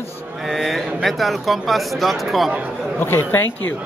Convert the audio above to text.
Metalcompass.com. Okay, thank you.